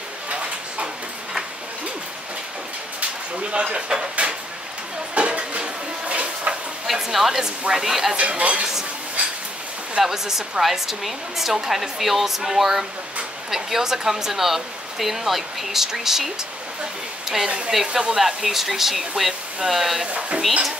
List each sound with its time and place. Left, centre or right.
0.3 s a sound: right
3.5 s speech: right
4.2 s a sound: right
5.1 s dishes: right
6.9 s a woman's voice: centre
8.2 s speech: right
10.0 s a woman's voice: centre
17.6 s a woman's voice: centre
20.2 s speech: right